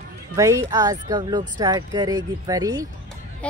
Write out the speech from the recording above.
भाई आज का व्लॉग स्टार्ट करेगी परी।